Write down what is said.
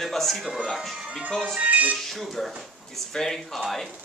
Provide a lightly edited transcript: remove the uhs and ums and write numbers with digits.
The passito production, because the sugar is very high,